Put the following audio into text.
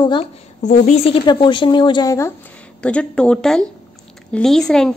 होगा वो भी इसी के प्रपोर्शन में हो जाएगा। तो जो total lease rent.